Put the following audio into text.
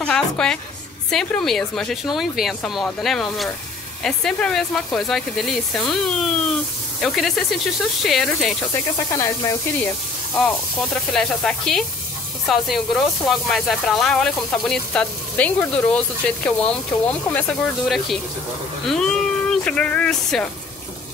Churrasco é sempre o mesmo. A gente não inventa moda, né, meu amor? É sempre a mesma coisa. Olha que delícia. Eu queria que você sentisse o cheiro, gente. Eu sei que é sacanagem, mas eu queria. Ó, o contrafilé já tá aqui. O salzinho grosso, logo mais vai pra lá. Olha como tá bonito, tá bem gorduroso, do jeito que eu amo comer essa gordura aqui. Que delícia!